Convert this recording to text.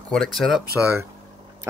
Aquatic setup, so.